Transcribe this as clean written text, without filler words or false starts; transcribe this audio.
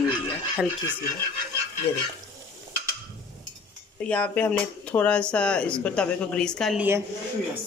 हुई है हल्की सी ना, ये देखो। तो यहाँ पे हमने थोड़ा सा इसको तवे को ग्रीस कर लिया है।